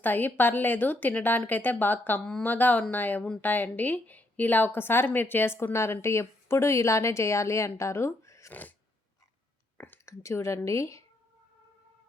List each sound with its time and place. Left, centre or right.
0.0 s a woman's voice: left
10.1 s speech: left